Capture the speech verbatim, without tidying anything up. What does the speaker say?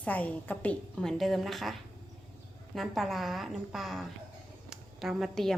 ใส่กะปิเหมือนเดิมนะคะ น้ำปลาร้าน้ำปลา เรามาเตรียม